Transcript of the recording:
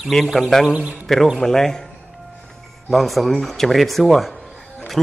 មានកណ្ដឹងពីរោះម្លេះបងសូមជម្រាបសួរ។